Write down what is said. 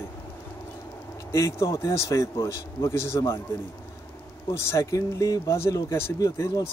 एक तो होते हैं सफ़ेद पोश, वो किसी से मांगते नहीं, और सेकेंडली बाज़ लोग ऐसे भी होते हैं जो।